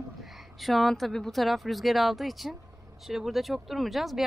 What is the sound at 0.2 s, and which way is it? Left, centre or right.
Speech, centre.